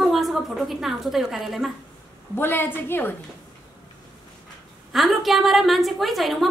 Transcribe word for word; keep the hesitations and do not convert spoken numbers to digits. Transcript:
उहाँसँग फोटो खिच्न आउँछु त यो कार्यालयमा। बोलाए चाहिँ के हो नि? हाम्रो क्यामेरा मान्छे कोही छैन। म।